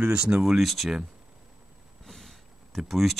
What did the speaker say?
Prideš na volišče, te poišče.